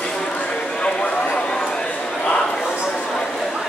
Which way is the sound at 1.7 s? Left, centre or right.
Centre.